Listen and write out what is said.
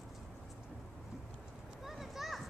Got a duck.